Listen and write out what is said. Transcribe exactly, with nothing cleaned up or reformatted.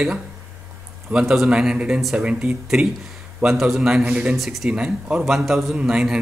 One thousand nine hundred seventy three, one thousand nine hundred sixty nine और one thousand nine.